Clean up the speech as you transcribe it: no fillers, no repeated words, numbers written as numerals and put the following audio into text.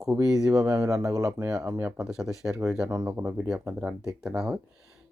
খুবই ইজিভাবে আমি রান্নাগুলো আমি আপনাদের সাথে শেয়ার করি, যেন অন্য কোনো ভিডিও আপনাদের আর দেখতে না হয়।